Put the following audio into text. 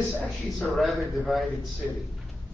This actually is a rather divided city.